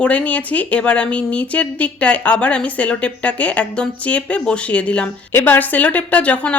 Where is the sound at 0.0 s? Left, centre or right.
Centre.